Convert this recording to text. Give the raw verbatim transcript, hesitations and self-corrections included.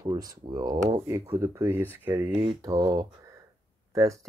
Horse고요. He could put his carriage the fastest.